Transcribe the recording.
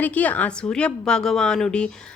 ఆ సూర్య భగవానుడి.